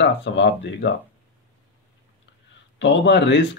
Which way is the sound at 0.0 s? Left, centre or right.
Left.